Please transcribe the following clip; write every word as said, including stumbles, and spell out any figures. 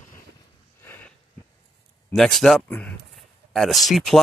Next up, at a C plus.